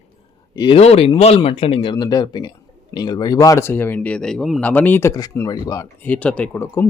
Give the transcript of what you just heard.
ஏதோ ஒரு இன்வால்மெண்ட்டில் நீங்கள் இருந்துகிட்டே இருப்பீங்க. நீங்கள் வழிபாடு செய்ய வேண்டிய தெய்வம் நவநீத கிருஷ்ணன் வழிபாடு ஏற்றத்தை கொடுக்கும்.